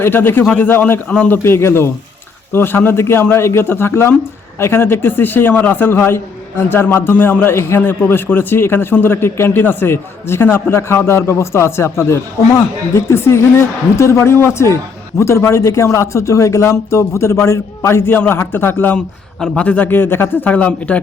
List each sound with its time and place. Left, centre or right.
0.0 s a man's voice: left
1.5 s a man's voice: left
18.9 s a man's voice: centre